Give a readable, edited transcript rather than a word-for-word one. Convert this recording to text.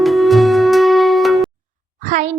Hi.